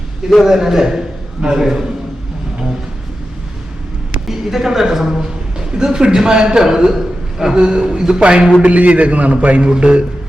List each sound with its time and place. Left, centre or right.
0.4 s a man's voice: centre
4.3 s a woman's voice: centre
7.6 s a man's voice: right